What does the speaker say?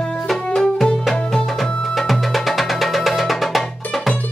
(no speech)